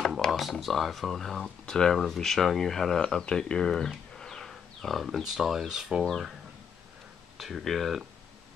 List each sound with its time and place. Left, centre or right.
0.3 s speech: centre
7.3 s speech: centre